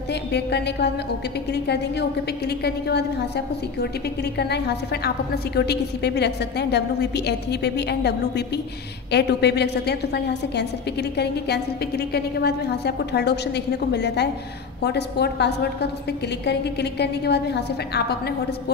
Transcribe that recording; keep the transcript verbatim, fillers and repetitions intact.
Back करने के बाद में ओके पे क्लिक कर देंगे। ओके पे क्लिक करने के बाद में यहाँ से आपको सिक्योरिटी पे क्लिक करना है। यहाँ से फ्रेंड आप अपना सिक्योरिटी किसी पे भी रख सकते हैं, W V P A three पे भी and W V P A two पे भी रख सकते हैं। तो फ्रेंड यहाँ से कैंसिल पे क्लिक करेंगे। कैंसिल पे क्लिक करने के बाद में यहाँ से आपको थर्ड ऑप्शन देखने को मिल जाता है हॉटस्पॉट पासवर्ड का, तो उस पर क्लिक करेंगे। क्लिक करने के बाद में यहाँ से फ्रेंड आप अपने हॉटस्पॉट।